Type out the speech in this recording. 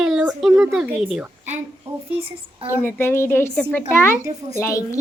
ഇന്നത്തെ video. And offices ഇന്നത്തെ video ഇഷ്ടപ്പെട്ടാൽ ലൈക്ക്.